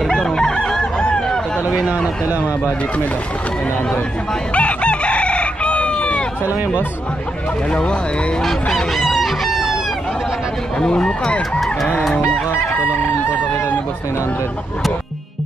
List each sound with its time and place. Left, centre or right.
0.1 s chicken: centre
2.2 s a man's voice: right
4.6 s chicken: left
7.7 s speech: left
8.7 s chicken: centre
10.8 s speech: centre